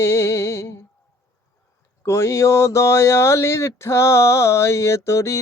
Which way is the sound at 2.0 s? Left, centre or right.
Left.